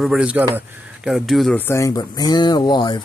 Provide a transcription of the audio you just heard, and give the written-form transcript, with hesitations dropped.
Everybody's got to do their thing, but man alive.